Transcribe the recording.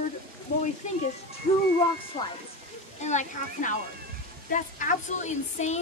What we think is 2 rock slides in like half an hour. That's absolutely insane.